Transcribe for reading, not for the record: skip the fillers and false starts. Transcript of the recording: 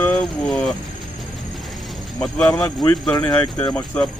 मतदारांना गृहीत धरणे हा एक त्यामागचा.